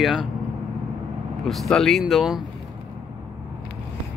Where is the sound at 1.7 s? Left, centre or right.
Centre.